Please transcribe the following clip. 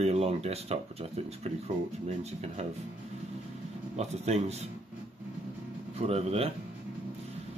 A long desktop, which I think is pretty cool, which means you can have lots of things put over there.